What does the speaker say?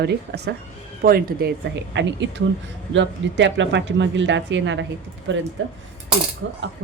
एक असा पॉईंट द्यायचा आहे आणि इथून जो जिथे आपला पाठीमागील डाच येणार आहे तिथपर्यंत तिरकं आखून.